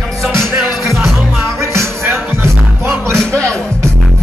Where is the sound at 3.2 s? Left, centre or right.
Centre.